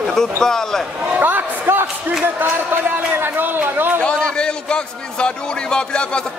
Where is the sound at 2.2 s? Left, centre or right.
Right.